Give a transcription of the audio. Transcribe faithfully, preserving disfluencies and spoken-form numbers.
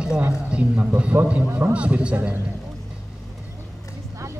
Team number fourteen from Switzerland.